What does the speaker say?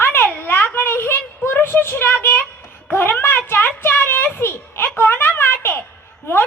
અને લાગણીહીન પુરુષ જ લાગે. ઘરમાં ચાર ચાર એસી એ કોના માટે?